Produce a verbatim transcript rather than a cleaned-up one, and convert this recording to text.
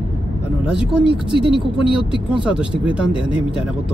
あのラジコンに行くついでにここに寄ってコンサートしてくれたんだよねみたいなこと。